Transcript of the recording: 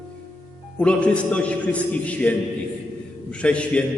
Uroczystość Wszystkich Świętych. Msze święte.